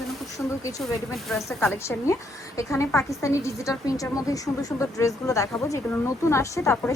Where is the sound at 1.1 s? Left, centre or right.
Centre.